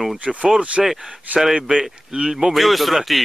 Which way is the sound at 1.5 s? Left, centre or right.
Right.